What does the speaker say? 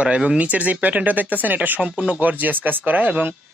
এবং নিচের যে প্যাটার্নটা দেখতেছেন এটা সম্পূর্ণ গর্জিয়াস কাজ করা এবং